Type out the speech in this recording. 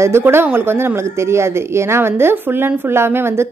இது கூட உங்களுக்கு வந்து நம்மளுக்கு தெரியாது. ஏன்னா வந்து ஃபுல் அண்ட் ஃபுல்லாமே வந்து